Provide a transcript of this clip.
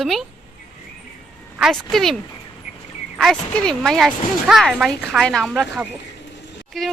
তুমি? Ice cream, ice cream, Mahi ice cream খায়? মাহি খায় না, আমরা খাবো। আইসক্রিম।